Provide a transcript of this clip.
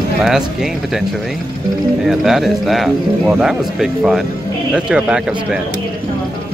Last game potentially. And that is that. Well, that was big fun. Let's do a backup spin.